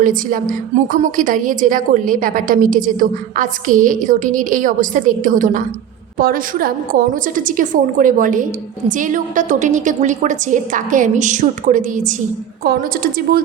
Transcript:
বলেছিলাম মুখোমুখি দাঁড়িয়ে জেরা করলে ব্যাপারটা মিটে যেত, আজকে তটিনীর এই অবস্থা দেখতে হতো না। পরশুরাম কর্ণ চ্যাটার্জিকে ফোন করে বলে, যে লোকটা তটিনীকে গুলি করেছে তাকে আমি শ্যুট করে দিয়েছি। কর্ণ চ্যাটার্জি।